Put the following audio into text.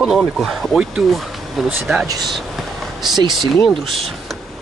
Econômico, 8 velocidades, 6 cilindros.